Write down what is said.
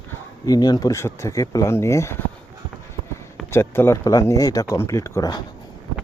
Union পরিষদ থেকে plan নিয়ে, চারতলার প্ল্যান নিয়ে এটা কমপ্লিট করা।